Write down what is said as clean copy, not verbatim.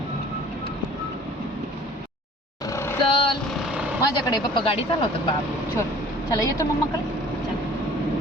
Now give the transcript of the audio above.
चल माझ्याकडे, पप्पा गाडी चालवतात बाबू. चल चला, येतो मम्माकडे, चल.